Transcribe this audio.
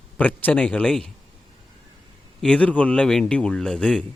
பிரச்சனைகளை எதிர்கொள்ள வேண்டி உள்ளது.